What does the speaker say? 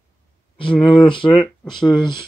This is another set. This is